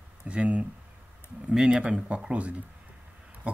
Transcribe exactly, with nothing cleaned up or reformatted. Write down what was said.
Then main hapa imekuwa closed.